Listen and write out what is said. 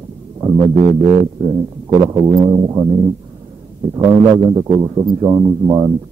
על מדי ב', כל החברים היו מוכנים. התחלנו לארגן את הכל, בסוף נשאר לנו זמן.